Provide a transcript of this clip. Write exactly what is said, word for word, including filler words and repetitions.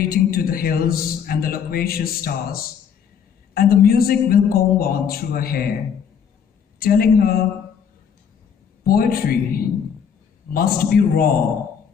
Greeting to the hills and the loquacious stars, and the music will comb on through her hair, telling her poetry must be raw.